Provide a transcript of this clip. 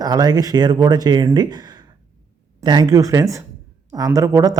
అలాగే షేర్ కూడా చేయండి. Thank you friends. అందరూ కూడా.